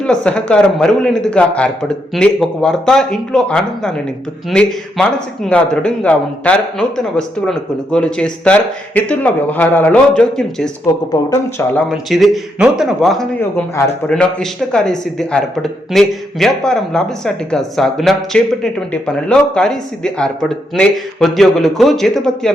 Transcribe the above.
సహకారం మరువలేనిదిగా ఏర్పడుతుంది. ఒక వార్త ఇంట్లో ఆనందాన్ని నింపుతుంది. మానసికంగా దృఢంగా ఉంటారు. నూతన వస్తువులను కొనుగోలు చేస్తారు. ఇతరుల వ్యవహారాలలో జోక్యం చేసుకోకపోవడం చాలా మంచిది. నూతన వాహన యోగం ఏర్పడును. ఇష్టకార్యసిద్ధి ఏర్పడుతుంది. వ్యాపారం లాభసాటిగా సాగున. చేపట్టినటువంటి పనుల్లో కార్యసిద్ధి ఏర్పడుతుంది. ఉద్యోగులకు జీతభత్యాల